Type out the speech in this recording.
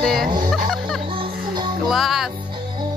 Класс!